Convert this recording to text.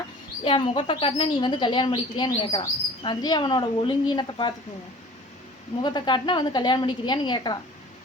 என் முகத்தை காட்டினா நீ வந்து கல்யாணம் பண்ணிக்கிறியான்னு கேட்குறான். அதுலேயே அவனோட ஒழுங்கீனத்தை பார்த்துக்குங்க. முகத்தை காட்டினா வந்து கல்யாணம் பண்ணிக்கிறியான்னு கேட்குறான்.